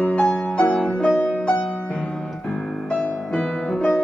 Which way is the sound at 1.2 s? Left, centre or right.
Left.